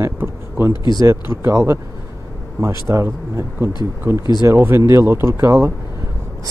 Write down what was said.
Porque quando quiser trocá-la mais tarde, né? Quando quiser ou vendê-la ou trocá-la,